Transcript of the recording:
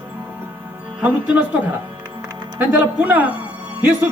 हा मृत्यू नसतो खरा. आणि त्याला पुन्हा हे.